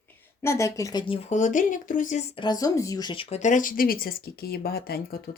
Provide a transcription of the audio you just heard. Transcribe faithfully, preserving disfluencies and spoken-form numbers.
На декілька днів в холодильник, друзі, разом з юшечкою. До речі, дивіться, скільки її багатенько тут.